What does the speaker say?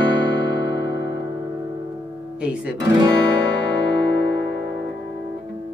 A7.